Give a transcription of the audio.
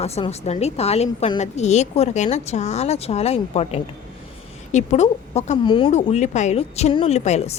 వాసన వస్తుందండి. తాలింపు అన్నది ఏ కూరకైనా చాలా చాలా ఇంపార్టెంట్. ఇప్పుడు ఒక 3 ఉల్లిపాయలు, చిన్న ఉల్లిపాయలు.